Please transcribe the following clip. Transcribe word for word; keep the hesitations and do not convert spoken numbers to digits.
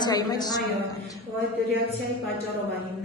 Այո, այդ ռեակցիայի պատճառով է։